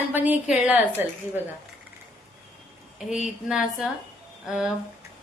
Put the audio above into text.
लहानपणी हे खेळलं असेल. हे बघा, हे इथनं असं.